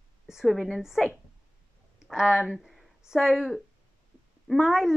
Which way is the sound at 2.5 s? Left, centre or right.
Centre.